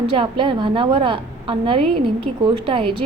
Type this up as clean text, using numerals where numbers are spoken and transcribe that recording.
म्हणजे आपल्या भानावर आणणारी नेमकी गोष्ट आहे जी.